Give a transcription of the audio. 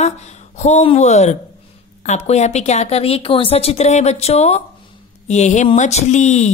Homework. आपको यहाँ पे क्या कर रही है, कौन सा चित्र है बच्चों? ये है मछली।